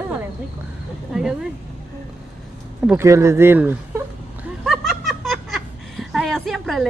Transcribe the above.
Salen ricos. Porque yo les di el... A ella siempre le